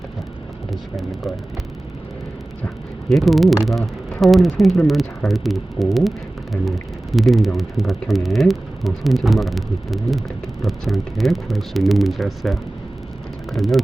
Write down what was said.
받을 수가 있는 거예요. 자, 얘도 우리가 타원의 성질만 잘 알고 있고 그 다음에 이등변 삼각형의 성질만 알고 있다면 그렇게 어렵지 않게 구할 수 있는 문제였어요. 자, 그러면.